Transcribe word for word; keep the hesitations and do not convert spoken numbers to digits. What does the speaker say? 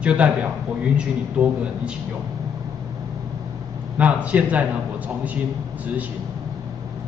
就代表我允许你多个人一起用。那现在呢，我重新执行。